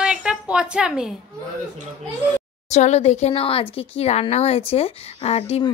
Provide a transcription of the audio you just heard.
একটা পচা মেয়ে। চলো দেখে নাও আজকে কি রান্না হয়েছে। আর ডিম।